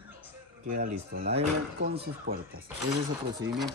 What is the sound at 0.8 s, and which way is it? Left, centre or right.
Speech, right.